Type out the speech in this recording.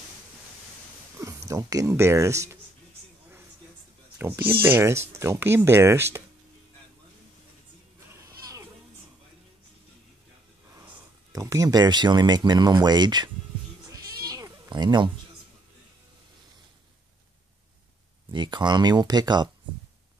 Don't get embarrassed. Don't be embarrassed. Don't be embarrassed. Don't be embarrassed you only make minimum wage. I know. The economy will pick up.